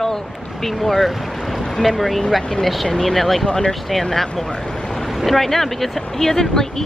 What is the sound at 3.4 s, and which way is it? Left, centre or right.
Speech, left.